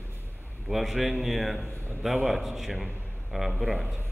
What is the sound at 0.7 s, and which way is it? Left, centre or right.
A man's voice, centre.